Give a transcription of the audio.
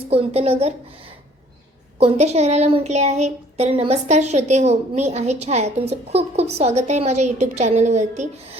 कोणतं नगर कोणत्या शहराला म्हटले आहे? तर नमस्कार श्रोते हो, मी आहे छाया. तुमचं खूप खूप स्वागत आहे माझ्या यूट्यूब चॅनलवरती.